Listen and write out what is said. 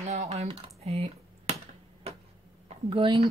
Now I'm going